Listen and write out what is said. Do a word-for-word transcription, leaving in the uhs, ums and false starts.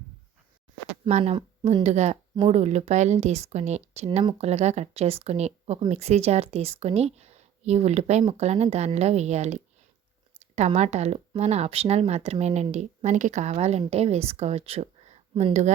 మనం ముందుగా మూడు ఉల్లిపాయలను తీసుకొని చిన్న ముక్కలుగా కట్ చేసుకుని ఒక మిక్సీ జార్ తీసుకుని ఈ ఉల్లిపాయ ముక్కలను దానిలో వేయాలి. టమాటాలు మన ఆప్షనల్ మాత్రమేనండి, మనకి కావాలంటే వేసుకోవచ్చు. ముందుగా.